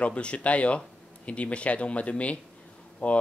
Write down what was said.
Troubleshoot tayo, hindi masyadong madumi.